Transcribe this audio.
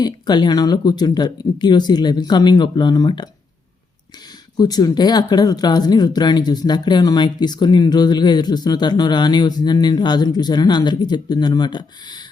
కళ్యాణంలో కూర్చుంటారు. Hero serial అయిపోయింది, కమింగ్ అప్లో అనమాట. కూర్చుంటే అక్కడ రాజుని రుద్రాణి చూసింది. అక్కడే ఉన్న మైక్ తీసుకొని నేను రోజులుగా ఎదురు చూస్తున్న తరుణం రానే వచ్చిందని నేను రాజుని చూశానని అందరికీ చెప్తుంది అనమాట.